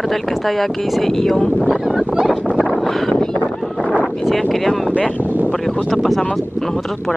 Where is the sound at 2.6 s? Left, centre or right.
Centre.